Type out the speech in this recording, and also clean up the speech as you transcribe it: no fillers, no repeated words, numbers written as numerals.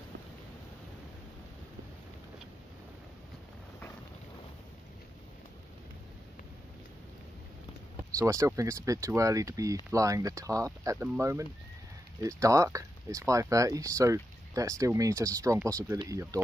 So I still think it's a bit too early to be flying the tarp at the moment. It's dark, it's 5:30, so that still means there's a strong possibility of